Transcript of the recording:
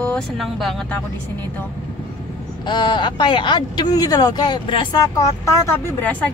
Senang banget aku di sini tuh. Apa ya, adem gitu loh, kayak berasa kota tapi berasa.